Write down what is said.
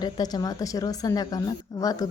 त्याच्यामुळे तशी रोज संध्याकाळनं वाहतूक.